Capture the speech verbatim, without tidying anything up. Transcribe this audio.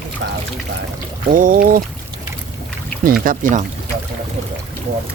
ปลามีปลา โอ้ นี่ครับพี่น้อง ว่าคนละคนหรอกบ่